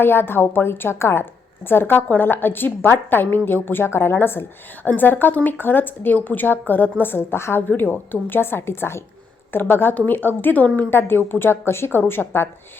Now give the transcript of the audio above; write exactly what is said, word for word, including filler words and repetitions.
या धावपळीच्या काळात जर का कोणाला अजिबात टायमिंग देवपूजा करायला नसेल आणि जर का तुम्ही खरंच देवपूजा करत नसेल तर हा व्हिडिओ तुमच्यासाठीच आहे. तर बघा, तुम्ही अगदी दोन मिनिटात देवपूजा कशी करू शकतात.